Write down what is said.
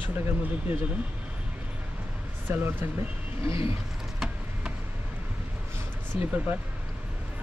টাকার মধ্যে পেয়ে যাবেন। সালোয়ার থাকবে, স্লিপার পার্ট।